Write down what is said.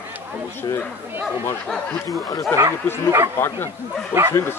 Aber schön, warum hast du Pudding und alles da hängen, bloß nur am Backen und schön.